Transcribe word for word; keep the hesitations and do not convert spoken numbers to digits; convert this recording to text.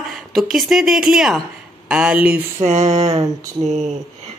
तो किसने देख लिया? एलिफेंट ने।